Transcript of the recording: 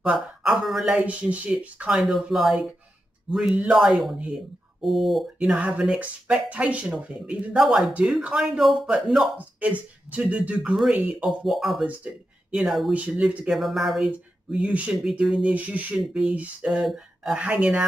But other relationships kind of like rely on him or, you know, have an expectation of him, even though I do kind of, but not as to the degree of what others do. You know, we should live together, married, you shouldn't be doing this, you shouldn't be hanging out.